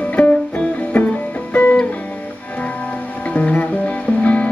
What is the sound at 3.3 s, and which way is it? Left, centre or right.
Music, left.